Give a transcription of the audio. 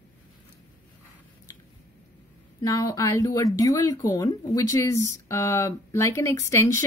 Now I'll do a dual cone, which is like an extension.